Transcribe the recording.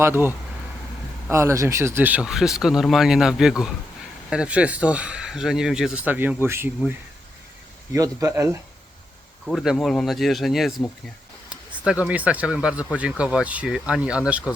Padło, ale żem się zdyszał. Wszystko normalnie na wbiegu. Najlepsze jest to, że nie wiem, gdzie zostawiłem głośnik mój JBL. Kurde mol, mam nadzieję, że nie zmoknie. Z tego miejsca chciałbym bardzo podziękować Ani Aneszko.